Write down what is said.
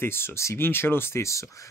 Si vince lo stesso.